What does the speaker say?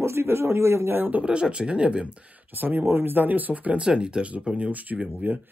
Możliwe, że oni ujawniają dobre rzeczy, ja nie wiem. Czasami moim zdaniem są wkręceni też, zupełnie uczciwie mówię.